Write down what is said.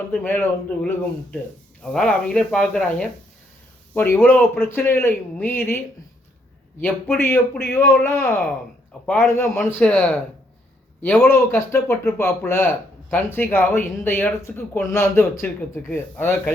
வந்து மேலே வந்து விழுகும்ட்டு. அதனால் அவங்களே பார்க்குறாங்க. பட் இவ்வளோ பிரச்சனைகளை மீறி எப்படி எப்படியோலாம் பாருங்கள், மனுஷன் எவ்வளோ கஷ்டப்பட்டிருப்பாப்புல தன்சிகாவை இந்த இடத்துக்கு கொண்டாந்து வச்சிருக்கிறதுக்கு. அதாவது.